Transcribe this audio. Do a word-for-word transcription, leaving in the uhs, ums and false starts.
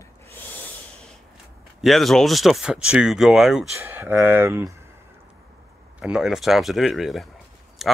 Yeah, there's loads of stuff to go out, um, and not enough time to do it really.